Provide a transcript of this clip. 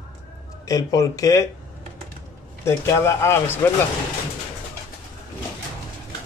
El porqué de cada ave, ¿verdad?